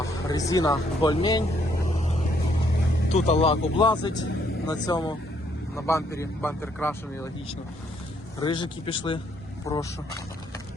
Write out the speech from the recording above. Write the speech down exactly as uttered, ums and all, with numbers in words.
Резина больмень. Тут лак облазить на цьому, на бампері, бампер крашений, логічно. Рижики пішли, прошу.